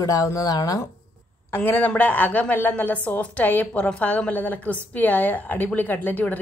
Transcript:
ഇടാവുന്നതാണ്. അങ്ങനെ നമ്മുടെ അകമെല്ലാം നല്ല സോഫ്റ്റായ പുറഭാഗമെല്ലാം നല്ല ക്രിസ്പിയായ അടിപൊളി കട്ട്ലറ്റ് ഇവിടെ.